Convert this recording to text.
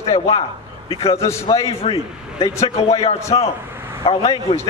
That why? Because of slavery. They took away our tongue, our language.